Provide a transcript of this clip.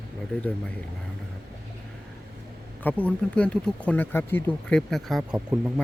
เราได้เดินมาเห็นแล้วนะครับ ขอบคุณเพื่อนๆทุกๆคนนะครับที่ดูคลิปนะครับ ขอบคุณมากๆ